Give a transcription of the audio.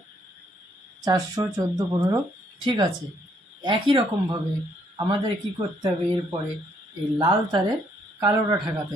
414 15, ঠিক আছে। একই রকমভাবে আমাদের কি করতে হবে, এরপরে এই লাল তারে কালোটা ঠেকাতে।